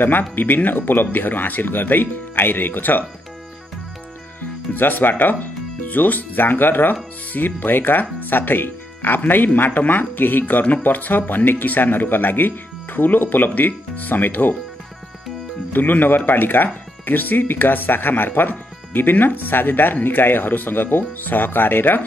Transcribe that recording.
विभिन्न उपलब्धिहरू हासिल गर्दै आइरहेको छ, जसबाट जोस, जाँगर र सिप भएका साथै आफ्नै माटोमा केही गर्नुपर्छ भन्ने किसानहरूका लागि ठूलो उपलब्धि समेत हो। दुल्लु नगरपालिका कृषि विकास शाखा मार्फत विभिन्न साझेदार निकायहरूसँगको सहकार्य र।